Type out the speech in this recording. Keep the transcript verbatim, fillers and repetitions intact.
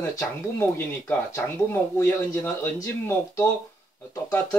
장부목이니까 장부목 위에 얹는 얹은목도 똑같은.